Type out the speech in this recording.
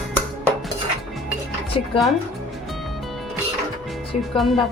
Chicken.